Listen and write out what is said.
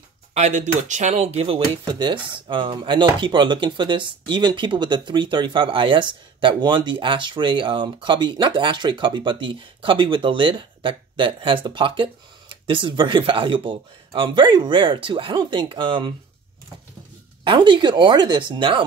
Either do a channel giveaway for this. I know people are looking for this. Even people with the 335 IS that won the ashtray cubby, not the ashtray cubby, but the cubby with the lid that has the pocket. This is very valuable. Very rare too. I don't think you could order this now.